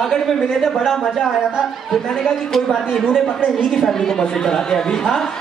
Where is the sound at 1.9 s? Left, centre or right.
Centre.